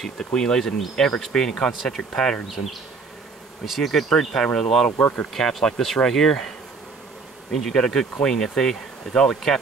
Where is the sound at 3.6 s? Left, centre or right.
Centre.